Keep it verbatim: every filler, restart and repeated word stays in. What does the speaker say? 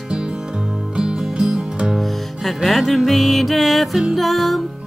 I'd rather be deaf and dumb.